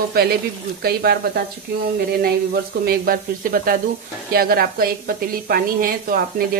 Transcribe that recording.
पहले भी कई बार बता चुकी हूँ, मेरे नए व्यूवर्स को मैं एक बार फिर से बता दूं कि अगर आपका एक पतीली पानी है तो आपने 1.5।